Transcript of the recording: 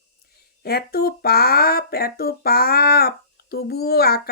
এত পাপ, এত পাপ, তবুও।